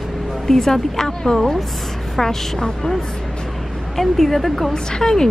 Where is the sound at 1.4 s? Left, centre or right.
Centre.